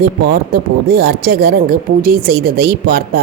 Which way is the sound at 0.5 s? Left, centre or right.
Right.